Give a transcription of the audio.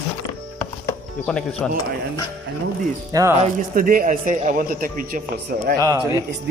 You connect this one. Oh, I know this. Yeah. Yesterday I said I want to take picture for sir, right? Actually, it's.